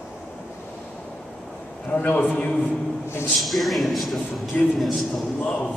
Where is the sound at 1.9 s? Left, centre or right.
Left.